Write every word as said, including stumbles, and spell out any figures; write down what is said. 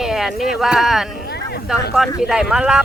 อันนี้ว่าตอนก่อนที่ได้มารับ